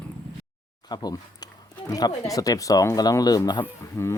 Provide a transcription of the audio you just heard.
ครับผม ครับ สเต็ป 2กำลังเริ่มนะครับ